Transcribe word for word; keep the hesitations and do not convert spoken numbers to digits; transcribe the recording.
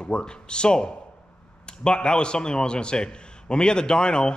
Work. So, but that was something I was gonna say. When we get the dyno,